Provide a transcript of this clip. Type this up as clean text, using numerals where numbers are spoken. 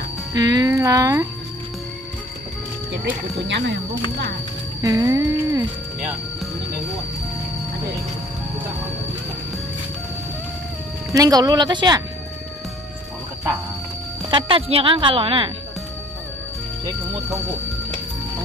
Ừ là. Chị biết của tụi nhá này không có hứng mà. Ừ. Nên cầu luôn là tất cả. Cắt ta chỉ nhớ ăn cá lò nè. Thế cũng mua thông vụ.